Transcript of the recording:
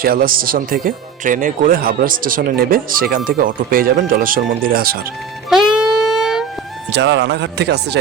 Sealdah station থেকে ট্রেনে করে হাবড়া স্টেশনে নেবে, সেখান থেকে অটো পেয়ে যাবেন জলেশ্বর মন্দিরে আসার। যারা রানাঘাট থেকে আসতে